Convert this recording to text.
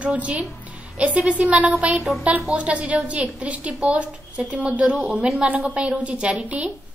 ରହୁଛି। ଏସ୍ଇବିସି ମାନଙ୍କ ପାଇଁ ଟୋଟାଲ ପୋଷ୍ଟ ଆସିଯାଉଛି 31ଟି ପୋଷ୍ଟ, ସେଥିମଧ୍ୟରୁ ଓମେନ୍ ମାନଙ୍କ ପାଇଁ ରହୁଛି 4ଟି।